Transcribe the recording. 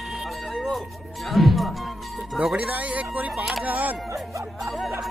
डोकरी दाई, एक कोरी पाँच झन।